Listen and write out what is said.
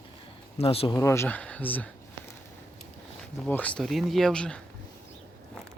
У нас огорожа з двох сторін є вже.